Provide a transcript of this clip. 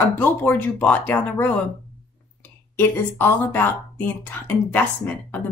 A billboard you bought down the road. It is all about the investment of the